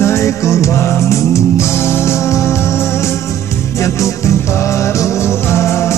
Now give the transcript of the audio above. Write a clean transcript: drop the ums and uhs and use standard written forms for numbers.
Korwa muma Yakopin paroa.